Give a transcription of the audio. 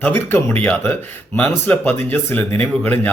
தவிர்க்க முடியாத மனசுல பதிஞ்ச சில நினைவுகளை.